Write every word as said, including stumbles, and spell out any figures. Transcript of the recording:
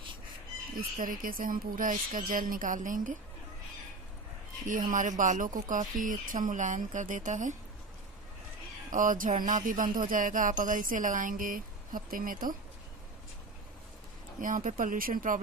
इस तरीके से हम पूरा इसका जेल निकाल लेंगे। ये हमारे बालों को काफ़ी अच्छा मुलायम कर देता है और झड़ना भी बंद हो जाएगा आप अगर इसे लगाएंगे हफ्ते में तो। यहाँ पे पोल्यूशन प्रॉब्लम।